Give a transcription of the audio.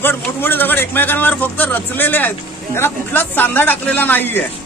मोठमोठे दगड एकमेकांवर फक्त रचलेले आहेत, त्यांना कुठलाच सांधा टाकलेला नाहीये.